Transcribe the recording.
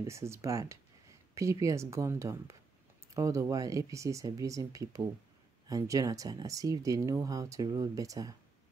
This is bad. PDP has gone dumb. All the while, APC is abusing people and Jonathan as if they know how to rule better.